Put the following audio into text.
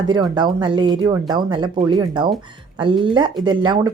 മധുരം ഉണ്ടാവും, നല്ല എരിവുണ്ടാവും, നല്ല പുളി ഉണ്ടാവും, നല്ല ഇതെല്ലാം കൂടി.